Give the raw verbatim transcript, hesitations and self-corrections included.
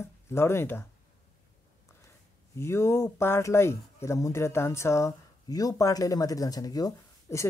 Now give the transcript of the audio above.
लड्यो नि त। यो पार्टलाई यसलाई मुनतिर तान्छ, यो पार्टले यसले माथितिर जान्छ भने के हो? यसरी।